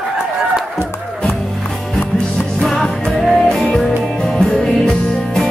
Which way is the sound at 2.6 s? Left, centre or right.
Centre.